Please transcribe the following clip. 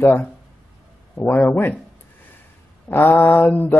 away I went. And